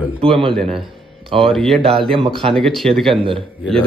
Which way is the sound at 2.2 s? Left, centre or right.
Centre.